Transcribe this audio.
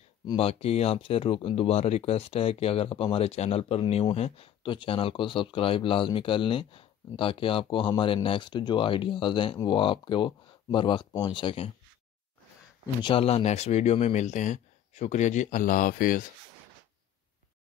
बाकी आपसे दोबारा रिक्वेस्ट है कि अगर आप हमारे चैनल पर न्यू हैं तो चैनल को सब्सक्राइब लाजमी कर लें, ताकि आपको हमारे नेक्स्ट जो आइडियाज़ हैं वो आपको बर वक्त पहुंच सकें। इंशाअल्लाह नेक्स्ट वीडियो में मिलते हैं। शुक्रिया जी, अल्लाह हाफिज़।